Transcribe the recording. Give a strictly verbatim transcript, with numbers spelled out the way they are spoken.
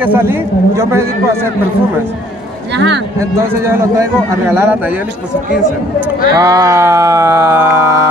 Que salí, yo me dedico a hacer perfumes. Ajá. Entonces yo lo traigo a regalar a Nayeli por su quince. Ah.